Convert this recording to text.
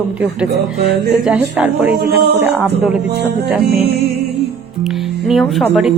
চমকে উঠেছে। তো যাই হোক, তারপরে যেখানে করে আম ডলে দিচ্ছিলাম, যেটা মেন নিয়ম সবারই।